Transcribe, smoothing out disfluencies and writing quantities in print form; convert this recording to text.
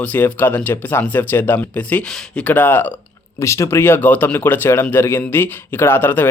Safe కాదని చెప్పేసి unsafe చేద్దామని చెప్పేసి ఇక్కడ విష్ణుప్రియ గౌతమ్ని కూడా చేయడం జరిగింది. ఇక్కడ ఆ తర్వాత.